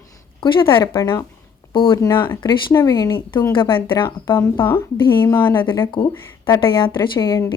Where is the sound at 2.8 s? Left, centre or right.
Left.